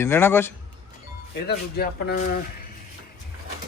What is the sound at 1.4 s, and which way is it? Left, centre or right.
Speech, left.